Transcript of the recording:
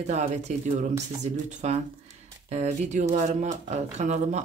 Davet ediyorum sizi lütfen. Videolarımı kanalıma.